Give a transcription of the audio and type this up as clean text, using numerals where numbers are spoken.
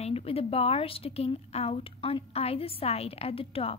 With a bar sticking out on either side at the top.